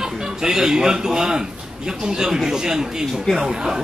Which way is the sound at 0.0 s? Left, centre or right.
Centre.